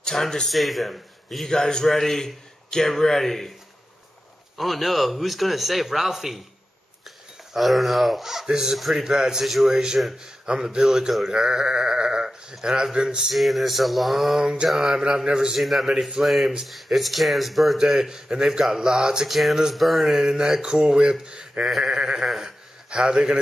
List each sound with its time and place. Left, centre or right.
0.0 s speech: centre
0.5 s speech: centre
1.4 s a man's voice: centre
4.6 s a man's voice: centre
7.5 s a man's voice: centre
8.7 s a man's voice: centre
9.0 s speech: centre
13.3 s a man's voice: centre
14.4 s speech: right
15.5 s a man's voice: centre
17.7 s speech: centre
19.2 s a man's voice: centre; by 21.6 s right
21.6 s speech: centre
22.8 s speech: centre